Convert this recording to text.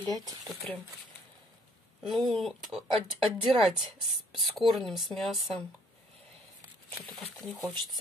Блять, это прям, ну, отдирать с корнем, с мясом. Что-то как-то не хочется.